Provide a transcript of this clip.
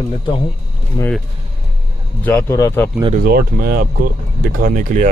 लेता हूँ। मैं जा तो रहा था अपने रिजॉर्ट में, आपको दिखाने के लिए।